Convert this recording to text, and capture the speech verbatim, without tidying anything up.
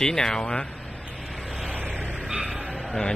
Chỉ nào hả? À,